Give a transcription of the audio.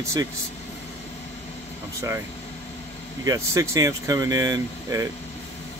6, I'm sorry, you got 6 amps coming in at